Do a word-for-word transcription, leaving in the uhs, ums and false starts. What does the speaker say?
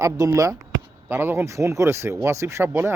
আবদুল্লাহ তারা যখন ফোন করেছে, ওয়াসিফ সাহেব বলে।